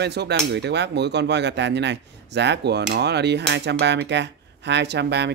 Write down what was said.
Bên shop đang gửi tới bác mỗi con voi gạt tàn như này, giá của nó là đi 230k, 230.